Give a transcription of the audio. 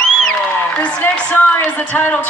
This next song is the title.